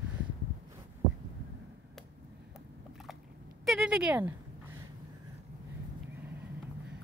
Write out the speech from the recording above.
Did it again.